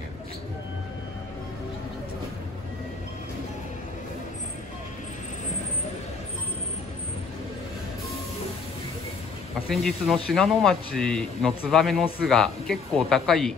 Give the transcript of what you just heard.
先日の信濃町のツバメの巣が結構高い。